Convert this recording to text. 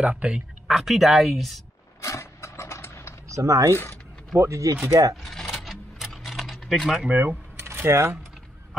Happy. Happy days. So mate, what did you get? Big Mac meal. Yeah.